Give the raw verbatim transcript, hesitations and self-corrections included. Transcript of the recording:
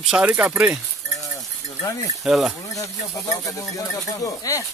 Ψαρί καπρί. Ιορδάνη, Έλα. Μπορούμε να φύγει από εδώ το μονοπάτι απάνω.